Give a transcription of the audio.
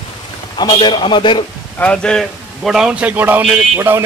আমাদের যে গোডাউন, সেই গোডাউনে।